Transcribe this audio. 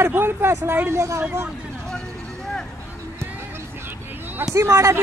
Ball पे slide लेगा होगा। अक्षी माड़ा।